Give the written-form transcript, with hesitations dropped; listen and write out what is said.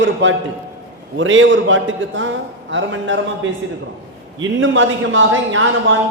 ஒரு பாட்டு, ஒரே ஒரு பாட்டுக்கு தான் அரை மணி நேரமா பேசியிருக்கிறோம். இன்னும் அதிகமாக ஞானவான்.